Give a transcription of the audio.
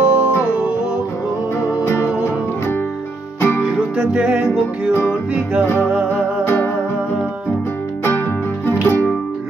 Pero te tengo que olvidar.